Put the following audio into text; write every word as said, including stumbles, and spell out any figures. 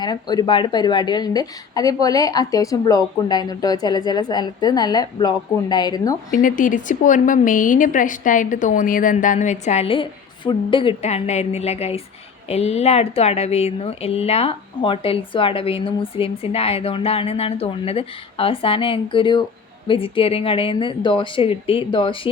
അങ്ങനെ ഒരുപാട് പരിപാടികളുണ്ട്. അതേപോലെ അത്യാവശ്യം ബ്ലോക്കും ഉണ്ടായിരുന്നു കേട്ടോ. ചില ചില സ്ഥലത്ത് നല്ല ബ്ലോക്കും ഉണ്ടായിരുന്നു. പിന്നെ തിരിച്ചു പോരുമ്പോൾ മെയിൻ പ്രശ്നമായിട്ട് തോന്നിയത് എന്താണെന്ന് വെച്ചാൽ ഫുഡ് കിട്ടാണ്ടായിരുന്നില്ല ഗൈസ്. എല്ലായിടത്തും അടവായിരുന്നു, എല്ലാ ഹോട്ടൽസും അടവായിരുന്നു. മുസ്ലിംസിന്റെ ആയതുകൊണ്ടാണെന്നാണ് തോന്നുന്നത്. അവസാനം ഞങ്ങൾക്കൊരു വെജിറ്റേറിയൻ കടയിൽ നിന്ന് ദോശ കിട്ടി. ദോശയും.